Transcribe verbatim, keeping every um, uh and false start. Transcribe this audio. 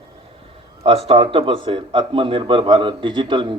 आज स्टार्टअप असेल, आत्मनिर्भर भारत, डिजिटल.